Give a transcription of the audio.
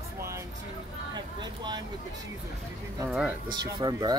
Wine to have red wine with the cheeses. Do you think All right, this is your friend Brad.